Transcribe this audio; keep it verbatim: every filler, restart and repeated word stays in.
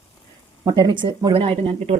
മുട്ടയുടെ മിക്സ് മുഴുവനായിട്ട് ഞാൻ ഇട്ട്.